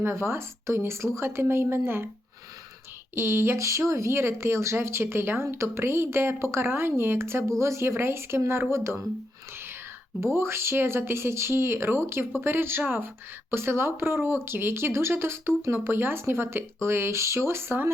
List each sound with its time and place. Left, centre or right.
0.0 s speech: right
3.2 s speech: right
10.3 s speech: right